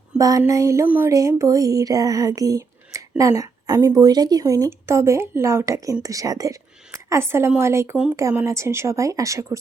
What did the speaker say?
বানাইলো মোরে বৈরাগী। না না, আমি বৈরাগী হইনি, তবে লাউটা কিন্তু স্বাদের। আসসালামু আলাইকুম, কেমন আছেন সবাই? আশা করছি।